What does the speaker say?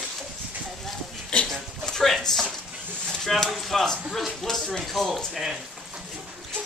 A prince traveling across blistering cold and.